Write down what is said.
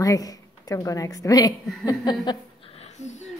Like, don't go next to me.